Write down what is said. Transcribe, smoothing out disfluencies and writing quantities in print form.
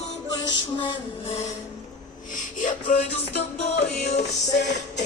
Любиш мене, я пройду з тобою все.